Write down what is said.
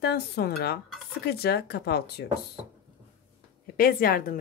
Sonra sıkıca kapatıyoruz. Bez yardımı.